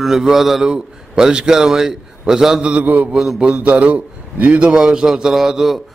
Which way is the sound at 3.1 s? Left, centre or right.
Centre.